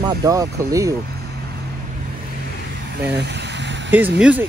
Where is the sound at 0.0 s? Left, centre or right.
Centre.